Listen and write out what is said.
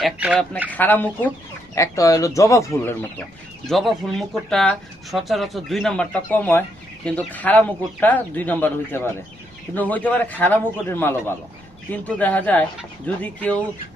একটা হয় আপনার খাড়া মুকুট, একটা হলো জবা ফুলের মতো। জবা ফুল মুকুটটা সচরাচর 2 নাম্বারটা কম হয়, কিন্তু খাড়া মুকুটটা 2 নাম্বার হইতে পারে। কিন্তু হইতে পারে খাড়া মুকুটের মালও ভালো। কিন্তু দেখা যায় যদি কেউ